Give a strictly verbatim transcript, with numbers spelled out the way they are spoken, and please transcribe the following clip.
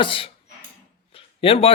ಏನು ಬಾಸ್?